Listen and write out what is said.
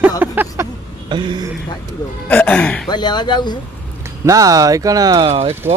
થાકી ગયો. કોઈ લેવા જાવું છે? ના, એકણ એક.